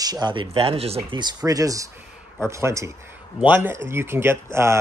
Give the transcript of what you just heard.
The advantages of these fridges are plenty. One, you can get